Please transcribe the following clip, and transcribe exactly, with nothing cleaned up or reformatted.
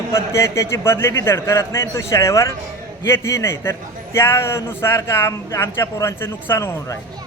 पण ते त्याची बदली बी धड करत नाही आणि तो शाळेवर येतही नाही. तर त्यानुसार का आम आमच्या पोरांचं नुकसान होऊन राहील.